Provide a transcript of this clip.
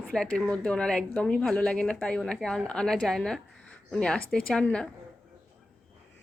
ফ্ল্যাটের মধ্যে ওনার একদমই ভালো লাগে না, তাই ওনাকে আনা যায় না, উনি আসতে চান না।